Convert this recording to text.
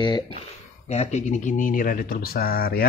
Ya, kayak gini-gini, ini radiator besar ya.